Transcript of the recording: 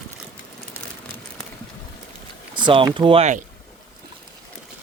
สองถ้วย